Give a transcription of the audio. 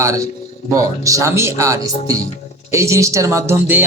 আর বর, স্বামী আর স্ত্রী, এই জিনিসটার মাধ্যম দিয়ে।